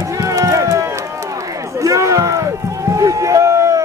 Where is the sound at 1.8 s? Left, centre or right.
Right.